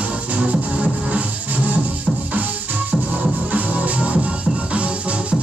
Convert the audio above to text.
(no speech)